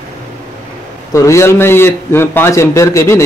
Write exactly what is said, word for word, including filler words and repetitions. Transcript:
तो रियल में ये पाँच एम्पेयर के भी नहीं।